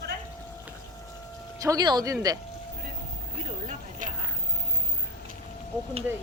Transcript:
저기는 어딘데? 위로 올라가자. 근데.